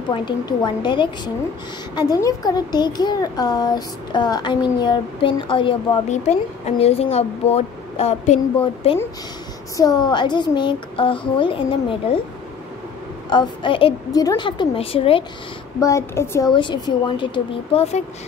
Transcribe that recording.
Pointing to one direction, and then you've got to take your your pin or your bobby pin. I'm using a board pinboard pin, so I'll just make a hole in the middle of it. You don't have to measure it, but it's your wish if you want it to be perfect.